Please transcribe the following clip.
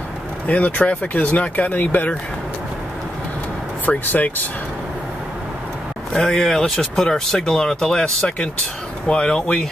And the traffic has not gotten any better. Freak sakes. Oh yeah, let's just put our signal on at the last second. Why don't we?